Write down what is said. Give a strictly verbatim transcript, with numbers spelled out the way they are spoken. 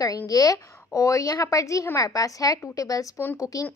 करेंगे। और यहाँ पर जी हमारे पास है to table spoon cooking.